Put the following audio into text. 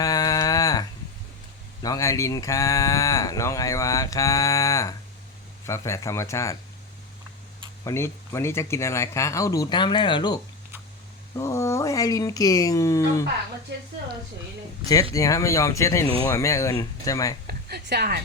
ะ น้องไอรินค่ะ น้องไอวาค่ะฝาแฝดธรรมชาติ วันนี้จะกินอะไรคะ เอ้าดูดน้ำได้เหรอลูก โอ้ยไอรินเก่ง เอาปากมาเช็ดเสื้อเราเฉยเลย เช็ดนี่ฮะไม่ยอมเช็ดให้หนูอ่ะแม่เอิญใช่ไหม ใช่.